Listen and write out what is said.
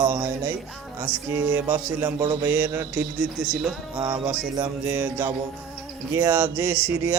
হয় নাই। আজকে ভাবছিলাম বড় ভাইয়েরা ট্রিট দিতেছিল, ভাবছিলাম যে যাব গিয়া যে সিরিয়াল।